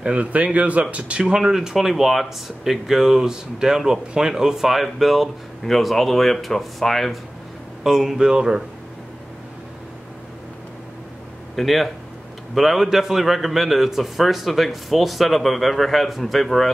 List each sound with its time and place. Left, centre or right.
0.0 s speech: right
1.2 s a man's voice: centre
7.8 s speech: centre
11.5 s a man's voice: centre